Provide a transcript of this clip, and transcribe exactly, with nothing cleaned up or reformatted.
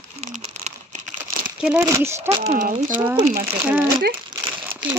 ಕೆಲವರಿಗೆ ಇಷ್ಟ. ಶೋಕುಂಡು ಮಾತ್ರ.